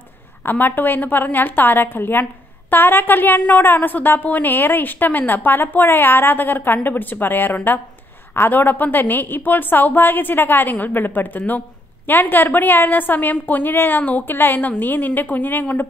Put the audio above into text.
അമ്മാട്ടുവ എന്ന് പറഞ്ഞാൽ താര കല്യാൺ. താര കല്യാണിനോടാണ് സുധാപ്പുവിന് ഏറെ ഇഷ്ടമെന്ന് പലപ്പോഴായി ആരാധകർ കണ്ടുപിടിച്ച് പറയാറുണ്ട്. അതോടൊപ്പം തന്നെ ഇപ്പോൾ സൗഭാഗ്യ ചില കാര്യങ്ങൾ വെളിപ്പെടുത്തുന്നു. ഞാൻ ഗർഭിണിയായിരുന്ന സമയം കുഞ്ഞിനെ ഞാൻ നോക്കില്ല എന്നും നീ നിന്റെ കുഞ്ഞിനെ കൊണ്ട്